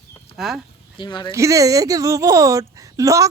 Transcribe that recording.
হ্যাঁ। কি মারে? কি রে, এ কি রোবট লক?